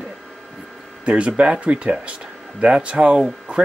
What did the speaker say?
There's a battery test. That's how